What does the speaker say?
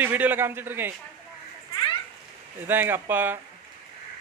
வீடியோவில் காமிச்சிட்டு இருக்கேன். இதுதான் எங்கள் அப்பா.